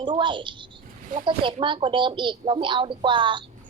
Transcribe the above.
ด้วย แล้วก็เจ็บมากกว่าเดิมอีก เราไม่เอาดีกว่า